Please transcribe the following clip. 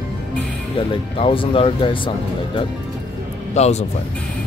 You got like $1,000 guys, something like that. 1,005.